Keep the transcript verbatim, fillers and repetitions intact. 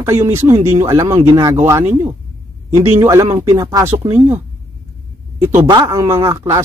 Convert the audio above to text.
Kayo mismo hindi nyo alam ang ginagawa ninyo. Hindi nyo alam ang pinapasok ninyo. Ito ba ang mga klase